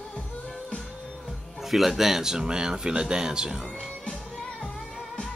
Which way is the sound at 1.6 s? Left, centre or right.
Centre.